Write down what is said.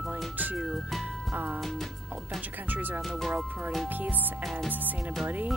Traveling to a bunch of countries around the world promoting peace and sustainability.